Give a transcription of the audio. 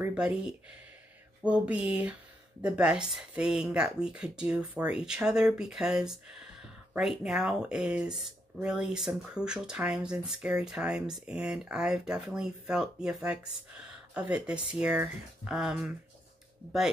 Everybody will be the best thing that we could do for each other, because right now is really some crucial times and scary times, and I've definitely felt the effects of it this year. But